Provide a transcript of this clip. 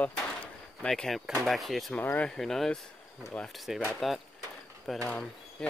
May come back here tomorrow, who knows? We'll have to see about that. But yeah.